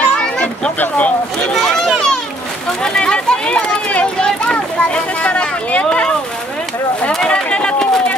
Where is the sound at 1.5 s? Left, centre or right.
Centre.